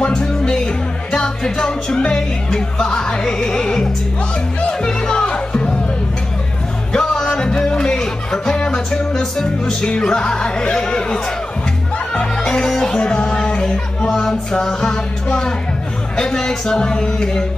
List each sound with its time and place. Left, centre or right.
0.0 s music: centre
6.9 s music: left
12.1 s speech: left
13.0 s music: left
16.2 s speech: centre